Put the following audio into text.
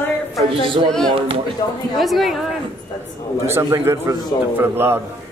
You just want more and more. What's going on? Do something good for the vlog.